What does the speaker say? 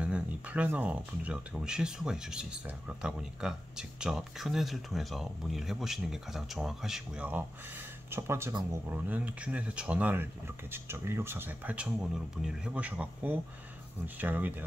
이 플래너 분들이 어떻게 보면 실수가 있을 수 있어요. 그렇다 보니까 직접 큐넷을 통해서 문의를 해보시는 게 가장 정확하시고요. 첫 번째 방법으로는 큐넷에 전화를 이렇게 직접 1644-8000번으로 문의를 해보셔갖고 진짜 여기 내가